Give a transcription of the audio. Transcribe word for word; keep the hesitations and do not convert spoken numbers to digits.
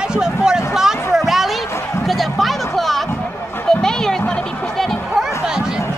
You at four o'clock for a rally, because at five o'clock, the mayor is going to be presenting her budget.